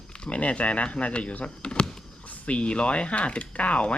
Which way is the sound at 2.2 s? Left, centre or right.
Left.